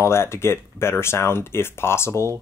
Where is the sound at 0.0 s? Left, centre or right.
Left.